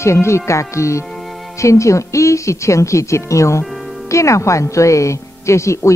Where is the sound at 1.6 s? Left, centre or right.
Left.